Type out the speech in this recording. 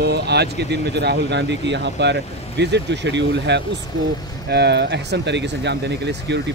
आज के दिन में जो राहुल गांधी की यहाँ पर विज़िट जो शेड्यूल है उसको अहसन तरीके से अंजाम देने के लिए सिक्योरिटी।